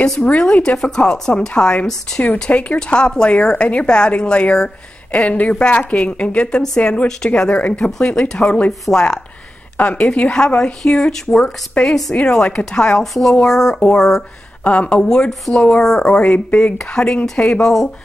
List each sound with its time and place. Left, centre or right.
0.2 s a woman's voice: left
14.6 s a woman's voice: left
16.4 s a woman's voice: left
16.7 s a woman's voice: centre